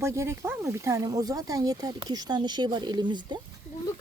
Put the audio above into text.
Gerek var mı bir tanem? O zaten yeter. 2-3 tane şey var elimizde. Bulduk.